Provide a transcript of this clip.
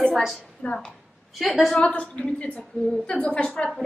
Faci. Da. Shi, dar shi am luat-o shi cu Dumitrița, cã tut dzua faci curat.